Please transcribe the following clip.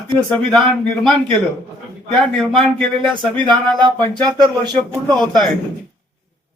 भारतीय संविधान निर्माण केलं, त्या निर्माण केलेल्या संविधानाला 75 वर्ष पूर्ण होत आहेत.